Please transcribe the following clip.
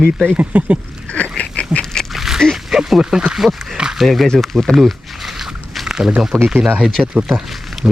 Bitay. Walang ka ba? Ayan guys, oh, puta eh. Talagang pag ikina-headshot, puta.